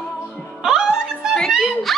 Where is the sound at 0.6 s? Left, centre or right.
Centre.